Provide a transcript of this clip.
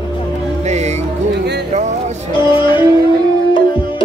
Ning kutha.